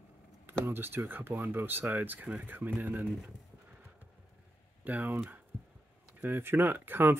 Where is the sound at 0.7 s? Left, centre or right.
Right.